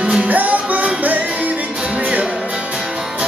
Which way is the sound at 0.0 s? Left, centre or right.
Right.